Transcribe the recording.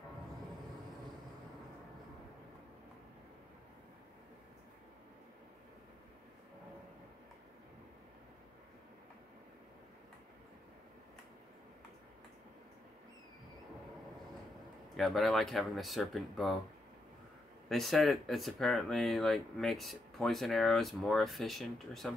Yeah, but I like having the serpent bow. They said it's apparently like makes poison arrows more efficient or something.